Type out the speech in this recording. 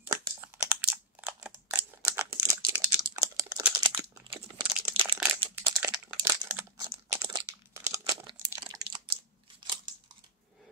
(no speech)